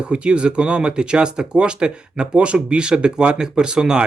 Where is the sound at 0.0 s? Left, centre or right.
Right.